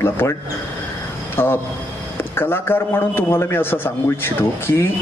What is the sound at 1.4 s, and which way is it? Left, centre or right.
A man's voice, left.